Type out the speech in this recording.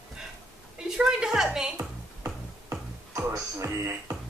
Are you trying to hurt me? Push me.